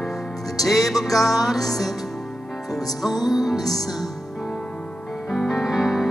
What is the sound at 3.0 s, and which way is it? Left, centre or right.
Music, centre.